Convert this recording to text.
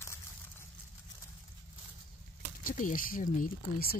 这个也是玫瑰色。